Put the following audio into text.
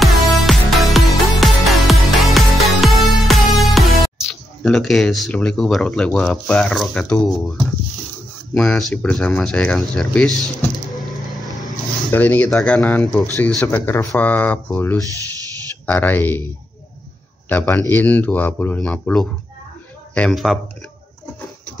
Halo guys, assalamualaikum warahmatullahi wabarakatuh. Masih bersama saya Kang Servis. Kali ini kita akan unboxing speaker Fabulous Array 8 in 2050 MFAB.